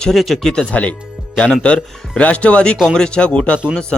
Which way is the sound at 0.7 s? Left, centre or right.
Left.